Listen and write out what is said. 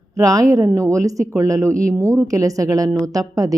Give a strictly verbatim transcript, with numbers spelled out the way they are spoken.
ರಾಯರನ್ನು ಒಲಿಸಿಕೊಳ್ಳಲು ಈ ಮೂರು ಕೆಲಸಗಳನ್ನು ತಪ್ಪದೆ.